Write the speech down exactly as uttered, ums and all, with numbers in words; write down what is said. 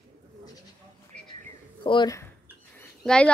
और गाइस।